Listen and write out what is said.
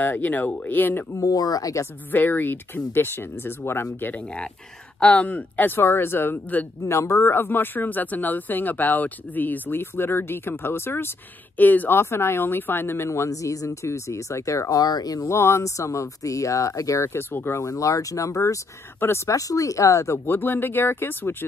You know, in more, I guess, varied conditions is what I'm getting at. As far as the number of mushrooms, that's another thing about these leaf litter decomposers, is often I only find them in onesies and twosies. Like there are in lawns, some of the agaricus will grow in large numbers, but especially the woodland agaricus, which